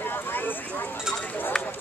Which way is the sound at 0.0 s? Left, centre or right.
Left.